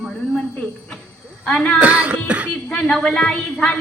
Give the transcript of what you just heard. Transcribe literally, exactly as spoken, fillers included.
म्हणून म्हणते, अनादी सिद्ध नवलाई झाले.